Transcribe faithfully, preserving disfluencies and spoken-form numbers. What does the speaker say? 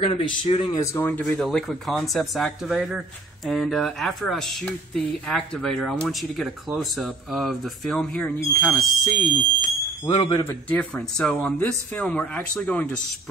We're going to be shooting is going to be the Liquid Concepts Activator. And uh, after I shoot the activator, I want you to get a close-up of the film here, and you can kind of see a little bit of a difference. So on this film, we're actually going to spray.